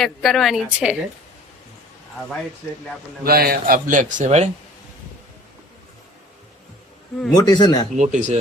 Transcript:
કરવાની છે. આ વ્હાઈટ છે એટલે આપણને આ બ્લેક છે ભાઈ. મોટી છે ને? મોટી છે.